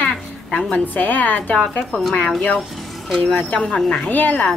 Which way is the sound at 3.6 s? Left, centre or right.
Centre.